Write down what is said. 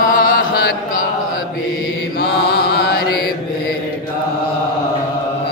का बीमार बेटा।